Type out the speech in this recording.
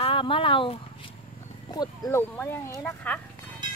เมื่อเรา ขุดหลุมมาอย่างนี้นะคะ